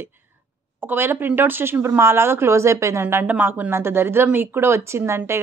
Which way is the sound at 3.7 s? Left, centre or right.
Right.